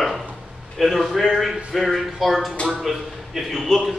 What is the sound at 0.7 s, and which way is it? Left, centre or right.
A man's voice, centre.